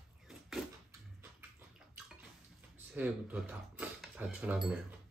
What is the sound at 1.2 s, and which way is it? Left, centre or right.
Bathtub, centre.